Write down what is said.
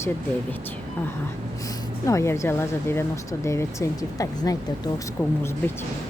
59. Ага. Ну, а я взяла за 99 центів. Так, знаєте, то оскому збить.